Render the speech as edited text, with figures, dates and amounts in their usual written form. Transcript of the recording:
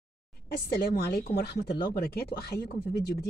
السلام عليكم ورحمة الله وبركاته. أحييكم في فيديو جديد.